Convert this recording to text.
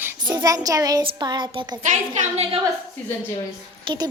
सीझनच्या वेळेस पळा त्या. काहीच काम नाही का बस सीझनच्या वेळेस. किती.